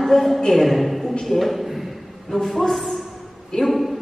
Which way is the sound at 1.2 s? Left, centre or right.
Centre.